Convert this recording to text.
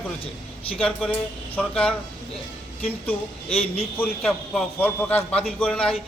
করেছে, স্বীকার করে সরকার কিন্তু এই নিট পরীক্ষা ফল প্রকাশ বাতিল করে নাই।